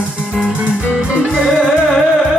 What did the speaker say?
내.